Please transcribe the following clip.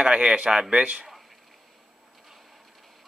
I got a headshot, bitch.